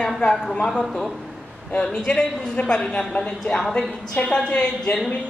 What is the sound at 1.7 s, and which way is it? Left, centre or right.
A man's voice, centre.